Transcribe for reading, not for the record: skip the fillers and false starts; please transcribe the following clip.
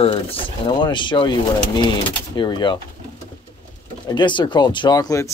And I want to show you what I mean. Here we go. I guess they're called Choclets.